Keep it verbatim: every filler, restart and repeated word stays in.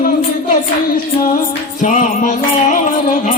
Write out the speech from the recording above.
Krishna శ్యామలావరధ.